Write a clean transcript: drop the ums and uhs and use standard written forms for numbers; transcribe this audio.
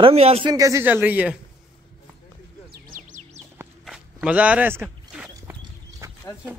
अरे यालसिन कैसी चल रही है? मज़ा आ रहा है इसका?